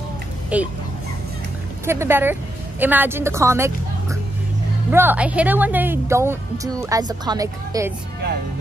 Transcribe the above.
8. Could be better. Imagine the comic. Bro, I hate it when they don't do as the comic is.